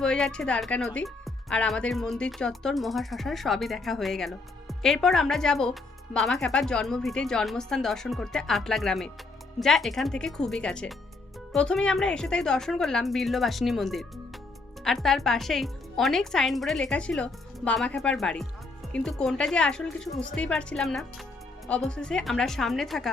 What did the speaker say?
বয়ে যাচ্ছে দ্বারকা নদী, আর আমাদের মন্দির চত্বর, মহাশ্মশান সবই দেখা হয়ে গেল। এরপর আমরা যাব বামাখ্যাপার জন্মভিটে জন্মস্থান দর্শন করতে আটলা গ্রামে, যা এখান থেকে খুবই কাছে। প্রথমেই আমরা এসে তাই দর্শন করলাম বিল্ববাসিনী মন্দির, আর তার পাশেই অনেক সাইনবোর্ডে লেখা ছিল বামাখ্যাপার বাড়ি, কিন্তু কোনটা যে আসল কিছু বুঝতেই পারছিলাম না। অবশেষে আমরা সামনে থাকা